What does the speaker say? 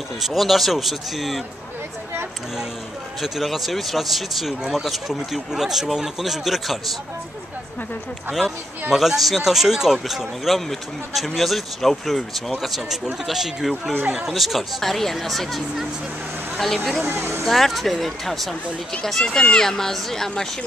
ქონდეს. ოღონდ არსებობს ესეთი რაღაცებიც, რაციც მამაკაცს უფრო მეტი უპირატესობა უნდა ქონდეს, ვიდრე ქალს. მაგალითად? მაგრამ მაგალითისგან თავს შევიკავებ ეხლა, მაგრამ მე თუ ჩემი აზრით რა უფლებებიც მამაკაცს აქვს პოლიტიკაში, იგივე უფლებები უნდა ქონდეს ქალს. არიან ასეთი ქალები, რომ გაართმევენ თავს ამ პოლიტიკასაც და მე ამაში.